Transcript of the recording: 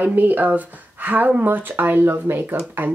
Me of how much I love makeup and